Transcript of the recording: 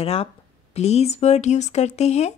आप please word use करते हैं।